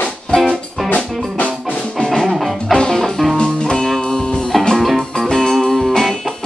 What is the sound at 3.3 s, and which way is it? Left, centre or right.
Music, centre.